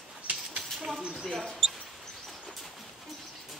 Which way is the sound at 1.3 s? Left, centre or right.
Centre.